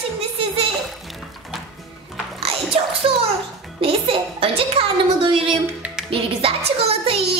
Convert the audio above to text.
Şimdi sizi. Ay çok zor. Neyse, önce karnımı doyurayım. Bir güzel çikolata yiyeyim.